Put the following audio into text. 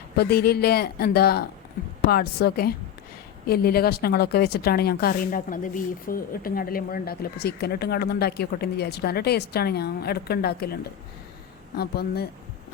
അപ്പോൾ ഇതിലില്ലേ എന്താ പാർട്സൊക്കെ എല്ലിലെ കഷ്ണങ്ങളൊക്കെ വെച്ചിട്ടാണ് ഞാൻ കറി ഉണ്ടാക്കുന്നത്. ബീഫ് ഇട്ടുങ്ങാണ്ടല്ലേ നമ്മൾ ഉണ്ടാക്കല്. അപ്പോൾ ചിക്കൻ ഇട്ടുങ്ങാണ്ടൊന്ന് ഉണ്ടാക്കി നോക്കട്ടെ എന്ന് വിചാരിച്ചിട്ട് നല്ല ടേസ്റ്റാണ്, ഞാൻ ഇടയ്ക്ക് ഉണ്ടാക്കലുണ്ട്. അപ്പോൾ ഒന്ന്.